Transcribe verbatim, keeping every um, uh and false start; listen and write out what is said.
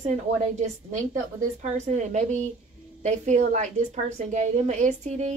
Or they just linked up with this person and maybe they feel like this person gave them an S T D.